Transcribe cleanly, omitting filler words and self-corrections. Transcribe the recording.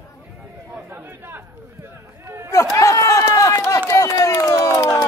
De gyönyörű volt!